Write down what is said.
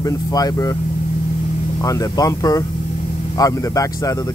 Fiber on the bumper, I mean the back side of the